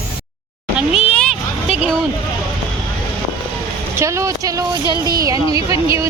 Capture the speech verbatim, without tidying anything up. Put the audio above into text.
अन्वी, ये ते घेऊन. चलो चलो जल्दी. अन्वी पण घेऊन.